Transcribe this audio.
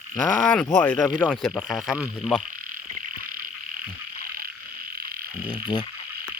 นั่น พ้ออีกแล้วพี่น้อง เขียดปลาคาคำ เห็นบ่ นี่ นี่